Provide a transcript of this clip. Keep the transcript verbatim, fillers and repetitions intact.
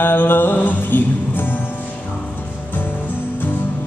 I love you.